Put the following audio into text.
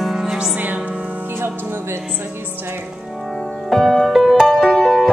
There's Sam. He helped move it, so he's tired.